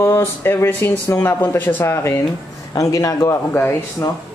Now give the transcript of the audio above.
Ever since nung napunta siya sa akin, ang ginagawa ko guys, no?